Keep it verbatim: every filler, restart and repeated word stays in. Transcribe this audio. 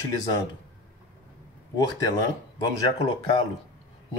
Utilizando o hortelã, vamos já colocá-lo.